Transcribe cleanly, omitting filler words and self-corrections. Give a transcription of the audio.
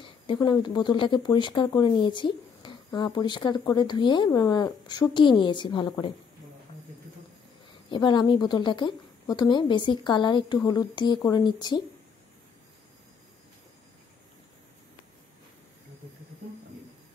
দেখুন, আমি বোতলটাকে পরিষ্কার করে নিয়েছি, পরিষ্কার করে ধুয়ে শুকিয়ে নিয়েছি ভালো করে। এবার আমি বোতলটাকে প্রথমে বেসিক কালার একটু হলুদ দিয়ে করে নিচ্ছি।